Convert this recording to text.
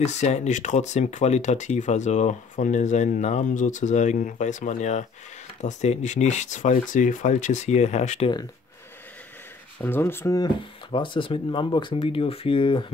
Ist ja eigentlich trotzdem qualitativ, also von seinen Namen sozusagen weiß man ja, dass die eigentlich nichts Falsches hier herstellen. Ansonsten war es das mit dem Unboxing-Video. Viel